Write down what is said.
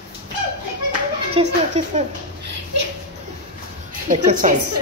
Cheese na, cheese na. Exercise.